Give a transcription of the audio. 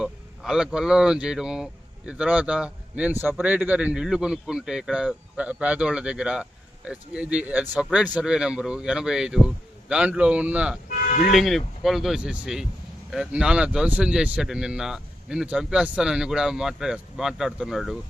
అల్లకల్లోలం చేయడము. ఈ తర్వాత నేను సపరేట్గా 2 ఇళ్ళు కొనుక్కుంటే ఇక్కడ పేదోళ్ళ దగ్గర ఇది separate survey number 85, దాంట్లో ఉన్న బిల్డింగ్ని కూలదోసేసి నానా ధ్వంసం చేశాడు. నిన్ను చంపేస్తానని కూడా మాట్లాడుతున్నాడు.